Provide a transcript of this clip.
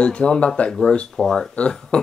Tell them about that gross part.